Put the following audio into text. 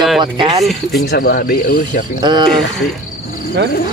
Dicopotkan. Ping sabar deui eueuh ya ping.